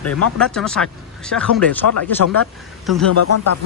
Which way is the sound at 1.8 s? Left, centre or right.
Left.